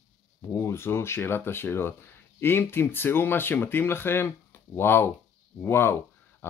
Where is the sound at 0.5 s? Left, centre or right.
Left.